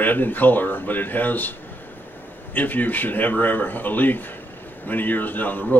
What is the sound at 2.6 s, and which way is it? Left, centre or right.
A man's voice, left.